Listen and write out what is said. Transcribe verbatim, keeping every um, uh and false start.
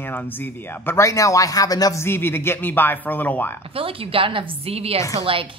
On Zevia. But right now I have enough Zevia to get me by for a little while. I feel like you've got enough Zevia to like